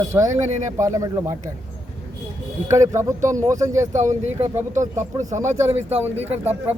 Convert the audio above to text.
స్వయంగా నేనే పార్లమెంట్లో మాట్లాడి, ఇక్కడ ప్రభుత్వం మోసం చేస్తూ ఉంది, ఇక్కడ ప్రభుత్వం తప్పుడు సమాచారం ఇస్తూ ఉంది, ఇక్కడ.